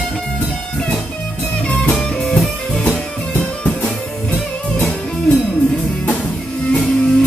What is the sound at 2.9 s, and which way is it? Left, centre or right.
Music, left.